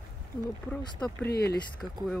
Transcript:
Ну просто прелесть, какое.